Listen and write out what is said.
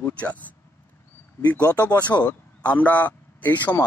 চাষ। গত বছর আমরা এই সময়।